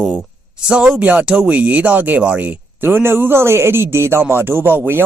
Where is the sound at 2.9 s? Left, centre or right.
Right.